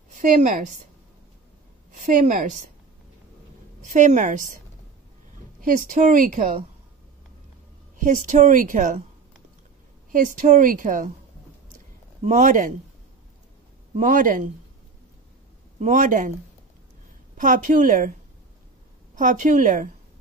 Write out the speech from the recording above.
Famous, famous, famous. Historical, historical, historical. Modern, modern, modern. Popular, popular.